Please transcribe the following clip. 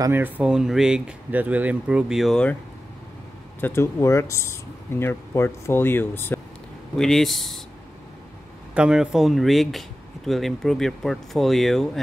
Cameraphone rig that will improve your tattoo works in your portfolio. So with this camera phone rig, it will improve your portfolio.